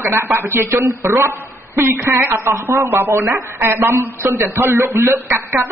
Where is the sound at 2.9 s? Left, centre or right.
Right.